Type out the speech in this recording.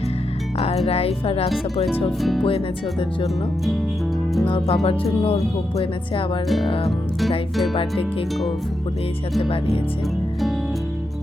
আর রাইফ আর রাফসা পড়েছে, ওর ফুপু এনেছে ওদের জন্য, ওর বাবার জন্য ওর ফুপু এনেছে। আবার রাইফের বার্থডে কেক ওর ফুপু নিয়ে সাথে বানিয়েছে।